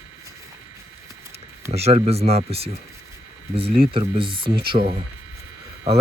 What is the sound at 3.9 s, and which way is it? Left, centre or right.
Speech, centre.